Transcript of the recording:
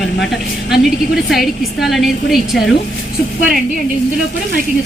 అనమాట. అన్నిటికీ కూడా సైడ్ కిస్తాలు అనేది కూడా ఇచ్చారు. సూపర్ అండి. అండ్ ఇందులో కూడా మనకి.